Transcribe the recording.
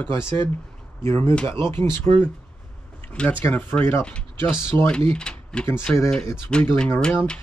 Like I said, you remove that locking screw, that's going to free it up just slightly. You can see there it's wiggling around.